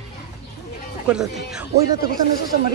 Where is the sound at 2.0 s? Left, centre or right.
Left.